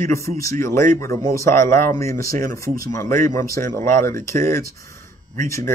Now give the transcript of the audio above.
The fruits of your labor. The Most High allowed me into seeing the fruits of my labor. I'm saying a lot of the kids reaching their